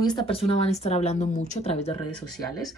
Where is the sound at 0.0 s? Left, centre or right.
Centre.